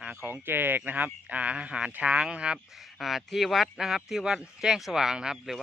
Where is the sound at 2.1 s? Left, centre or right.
Centre.